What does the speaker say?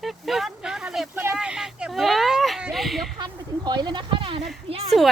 นอนเก็บก็ได้นั่งเก็บก็ได้ เดี๋ยวคันไปถึงหอยเลยนะคะน่ะพี่ย่า สวย